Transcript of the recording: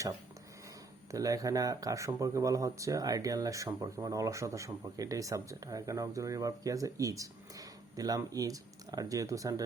তাহলে এখানে কার সম্পর্কে বলা হচ্ছে? আইডলনেস সম্পর্কে, মানে অলসতা সম্পর্কে, এটাই সাবজেক্ট। আর এখানে অক্সিলারি ভার্ব কি আছে? ইজ, দিলাম ইজ. আর যেহেতু সেন্টেন্স